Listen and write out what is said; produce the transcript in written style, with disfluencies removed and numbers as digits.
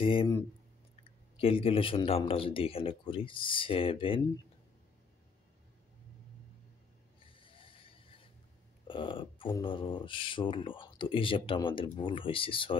Same ক্যালকুলেশনটা আমরা যদি এখানে করি 7 15 16, তো এই হিসাবটা আমাদের ভুল হয়েছে, সরি।